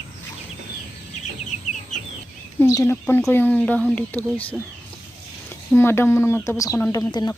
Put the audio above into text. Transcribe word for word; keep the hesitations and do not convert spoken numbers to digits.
Yung tinakpan ko yung dahon dito, guys. Yung mga damo nung nagtabas ako ng damo, tinakpan.